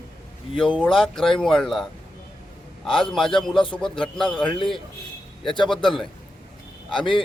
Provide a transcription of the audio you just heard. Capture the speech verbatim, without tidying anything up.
एवढा क्राईम वाढला. आज माझ्या मुलासोबत घटना घडली याच्याबद्दल नाही, आम्ही.